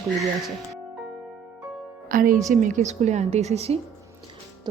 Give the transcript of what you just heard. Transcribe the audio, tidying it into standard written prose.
স্কুলে দিয়ে আসে। আর এই যে মেয়েকে স্কুলে আনতে এসেছি।